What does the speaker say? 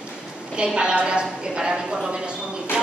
Que hay palabras que para mí por lo menos son muy claras.